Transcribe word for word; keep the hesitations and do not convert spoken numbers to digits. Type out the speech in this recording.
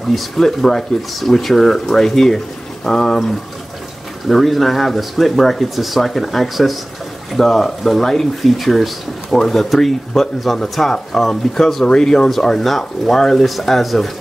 The split brackets, which are right here. Um, the reason I have the split brackets is so I can access the, the lighting features or the three buttons on the top. Um, because the Radions are not wireless as of